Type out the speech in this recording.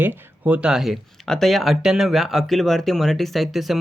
होत आहे. आता या 98व्या अखिल भारतीय मराठी साहित्य.